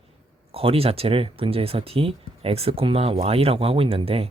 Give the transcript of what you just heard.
거리 자체를 문제에서 d x, y라고 하고 있는데.